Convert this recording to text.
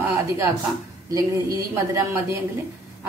അധികമാക്കാം, അല്ലെങ്കിൽ ഈ മധുരം മതിയെങ്കിൽ.